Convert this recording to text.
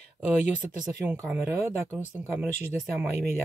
Eu trebuie să fiu în cameră, dacă nu sunt în cameră și își dă seama imediat.